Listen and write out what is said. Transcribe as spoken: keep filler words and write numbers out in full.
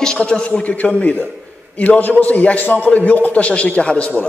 Hech qachon sulhga ko'nmaydi. Iloji bo'lsa yakson qilib yo'q qilib tashlashlikka haris bo'ladi.